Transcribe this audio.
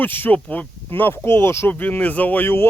Будь-що навколо, щоб він не завоював.